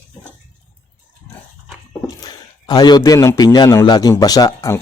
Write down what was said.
Ayaw din ng pinya ng laging basa ang